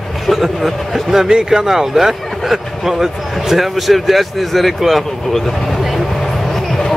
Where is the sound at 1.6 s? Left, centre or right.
Centre.